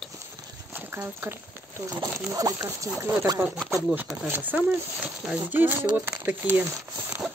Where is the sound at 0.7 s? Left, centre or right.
Right.